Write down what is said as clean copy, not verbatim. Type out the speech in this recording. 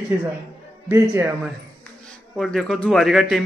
बेच आया मैं। और देखो जुआरी का टेम।